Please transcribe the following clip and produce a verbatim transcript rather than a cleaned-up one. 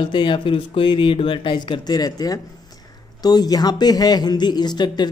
हैं या फिर उसको ही री एडवर्टाइज करते रहते हैं। तो यहाँ पे है हिंदी इंस्ट्रक्टर।